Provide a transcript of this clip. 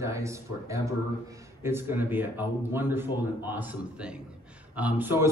Forever. It's going to be a wonderful and awesome thing. So as